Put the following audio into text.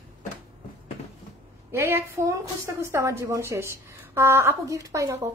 এই এক ফোন খুঁজতে খুঁজতে আমার জীবন শেষ। আপু, গিফট পাই না।